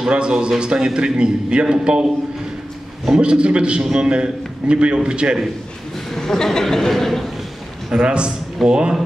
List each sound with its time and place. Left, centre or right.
0.0 s a man's voice: right
3.1 s a man's voice: right
6.1 s speech: centre
7.9 s a man's voice: right